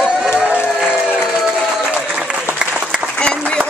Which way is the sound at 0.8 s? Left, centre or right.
Centre.